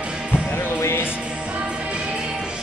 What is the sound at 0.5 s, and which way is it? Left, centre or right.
Music, left.